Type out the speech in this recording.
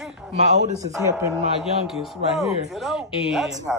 My oldest is helping my youngest right here, and